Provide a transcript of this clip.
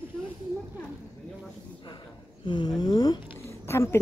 ทำเป็น